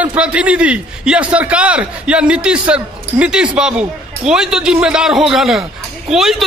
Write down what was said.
प्रतिनिधि या सरकार या नीतीश बाबू, कोई तो जिम्मेदार होगा ना, कोई तो।